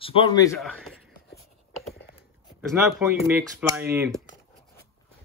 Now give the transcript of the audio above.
So the problem is, there's no point in me explaining.